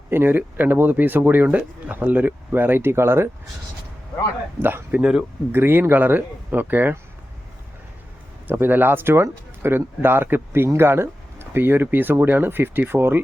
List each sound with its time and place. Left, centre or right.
0.1 s speech: right
4.6 s speech: right
8.4 s speech: right